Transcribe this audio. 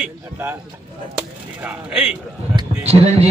Chiranjeevi.